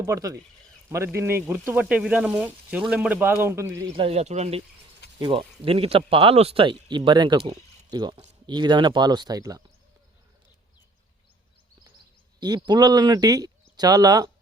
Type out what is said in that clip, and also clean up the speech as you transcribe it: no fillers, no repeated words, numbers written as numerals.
పడుతుంది. మరి దీన్ని గుర్తుపట్టే విధానము చెరువులెంబడి బాగా ఉంటుంది. ఇట్లా ఇలా చూడండి, ఇగో దీనికి ఇట్లా పాలు వస్తాయి ఈ బర్రెంకకు. ఇగో ఈ విధమైన పాలు వస్తాయి ఇట్లా. ఈ పుల్లలన్నిటి చాలా.